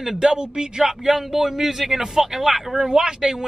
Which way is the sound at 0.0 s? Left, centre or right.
Centre.